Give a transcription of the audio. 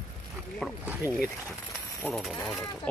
ほら、こっちに逃げてきちゃった。あららららら。